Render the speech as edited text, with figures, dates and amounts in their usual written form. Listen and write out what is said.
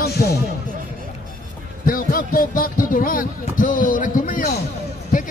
Ocampo. De Ocampo back to Duran to Recomio.